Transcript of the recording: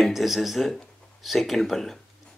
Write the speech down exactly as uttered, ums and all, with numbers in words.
And this is the second Pallav.